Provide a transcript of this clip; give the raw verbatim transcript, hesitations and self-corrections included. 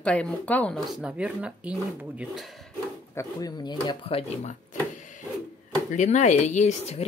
Такая мука у нас, наверное, и не будет, какую мне необходимо. Льняная есть.